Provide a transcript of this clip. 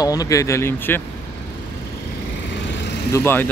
Onu qeyd eləyim ki, Dubayda.